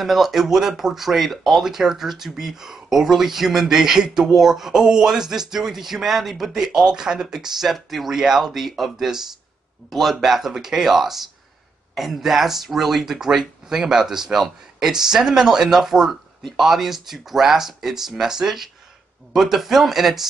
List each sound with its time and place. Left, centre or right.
0.0 s speech: centre